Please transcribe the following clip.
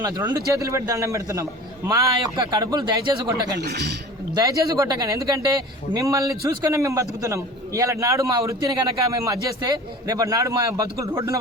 రెండు చేతులు పెట్టి దండం పెడుతున్నాం. మా యొక్క కడుపులు దయచేసి కొట్టకండి, దయచేసి కొట్టకండి. ఎందుకంటే మిమ్మల్ని చూసుకునే మేము బతుకుతున్నాం. ఇవాళ నాడు మా వృత్తిని కనుక మేము అడ్జేస్తే రేపటి నాడు మా బతుకులు రోడ్డున.